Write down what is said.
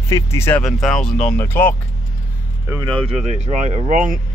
57,000 on the clock. Who knows whether it's right or wrong.